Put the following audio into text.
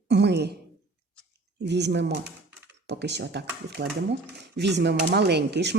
Ми візьмемо, поки що так відкладемо, візьмемо маленький шматочок.